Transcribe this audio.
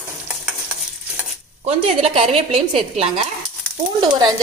கொஞ்சம் இதில் கருவேப்பிலையும் சேர்த்துக்கலாங்க. பூண்டு ஒரு 5